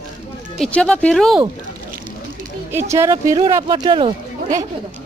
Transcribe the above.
Ijo apa biru? Ijo karo biru ora padha lho. Eh.